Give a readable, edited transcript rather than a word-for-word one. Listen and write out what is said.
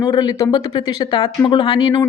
100ರಲ್ಲಿ 90% ಆತ್ಮಗಳು ಹಾನಿಯನ್ನು.